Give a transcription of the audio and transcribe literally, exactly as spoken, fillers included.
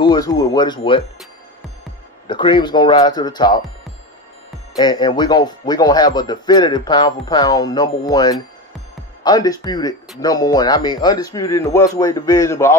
Who is who and what is what. The cream is gonna rise to the top. And, and we're gonna, we're gonna have a definitive pound for pound number one, undisputed number one. I mean, undisputed in the welterweight division, but